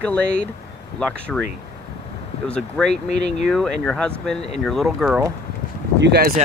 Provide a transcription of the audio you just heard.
Escalade Luxury. It was a great meeting you and your husband and your little girl. You guys have